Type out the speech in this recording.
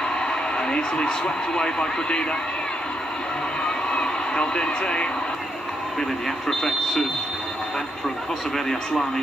And easily swept away by Codina. Caldentey feeling the after effects of that from Kosovare Asllani.